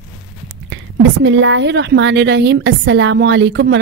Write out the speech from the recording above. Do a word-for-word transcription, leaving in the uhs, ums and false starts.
बिस्मिल्लाहिर्रहमानिर्रहीम। अस्सलामुअलैकुम।